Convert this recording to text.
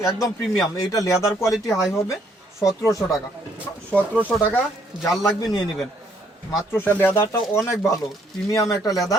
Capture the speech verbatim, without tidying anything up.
একদম প্রিমিয়াম। এইটা leather quality high হবে, সতেরোশো টাকা, সতেরোশো টাকা। যার লাগবে নিয়ে নেবেন মাত্র। লেদারটা অনেক ভালো, প্রিমিয়াম একটা লেদার।